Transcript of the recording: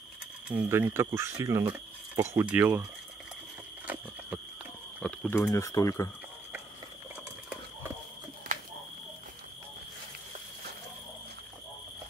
Да не так уж сильно она похудела. Откуда у нее столько?